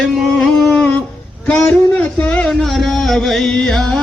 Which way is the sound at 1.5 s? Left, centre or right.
Left.